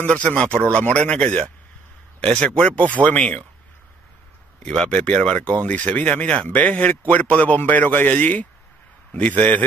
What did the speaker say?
El semáforo, la morena aquella. Ese cuerpo fue mío. Y va Pepe al balcón, dice, mira, mira, ¿ves el cuerpo de bombero que hay allí? Dice,